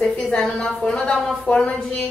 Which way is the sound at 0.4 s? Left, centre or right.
Centre.